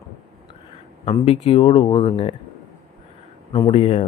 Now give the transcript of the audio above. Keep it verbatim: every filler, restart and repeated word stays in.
நம்பிக்கையோடு ஓதுங்க. நம்முடைய.